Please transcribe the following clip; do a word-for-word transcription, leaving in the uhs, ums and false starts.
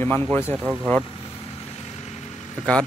নিৰ্মাণ কৰিছে সিহঁতৰ ঘৰত গা।